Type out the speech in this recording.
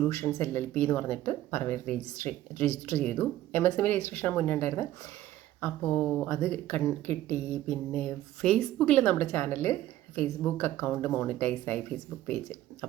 Solutions LLP എന്ന് പറഞ്ഞിട്ട് Paravur register ചെയ്തു. MSME registration മുന്നേ ഉണ്ടായിരുന്നത്. അപ്പോൾ അത് കിട്ടി. പിന്നെ ഫേസ്ബുക്കിൽ നമ്മുടെ channel Facebook account മോണിറ്റൈസായി, Facebook page.